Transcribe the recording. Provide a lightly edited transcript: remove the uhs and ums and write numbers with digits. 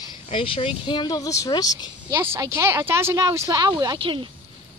Are you sure you can handle this risk? Yes, I can. $1,000 per hour. I can.